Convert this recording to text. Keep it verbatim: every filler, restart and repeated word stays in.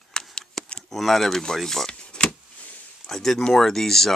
Well, not everybody, but I did more of these. Uh,